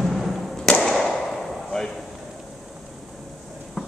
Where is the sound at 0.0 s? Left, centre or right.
Centre.